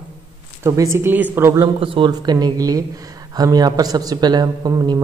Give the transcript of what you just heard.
तो बेसिकली इस प्रॉब्लम को सोल्व करने के लिए हम यहाँ पर सबसे पहले हमको मिनिमम।